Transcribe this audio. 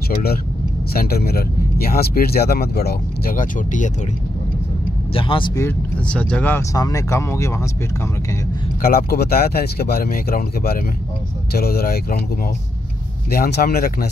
Shoulder, centre mirror. यहाँ speed ज़्यादा मत बढ़ाओ, जगह छोटी है थोड़ी। जहाँ स्पीड जगह सामने कम होगी वहाँ स्पीड कम रखेंगे। कल आपको बताया था इसके बारे में, एक राउंड के बारे में। चलो ज़रा एक राउंड घुमाओ, ध्यान सामने रखना है।